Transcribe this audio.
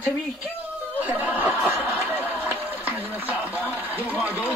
でもまあ。